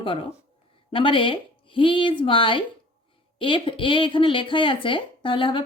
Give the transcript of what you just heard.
করো। Number A, he is my, FA এখানে লেখাই আছে, তাহলে হবে।